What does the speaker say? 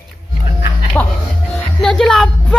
Nak jelapek.